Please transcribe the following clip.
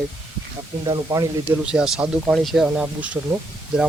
આ કુંડાનું પાણી લીધેલું છે, આ સાદું પાણી છે અને આ બૂસ્ટરનું દ્રાવણ.